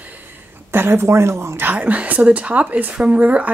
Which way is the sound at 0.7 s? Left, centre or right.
Right.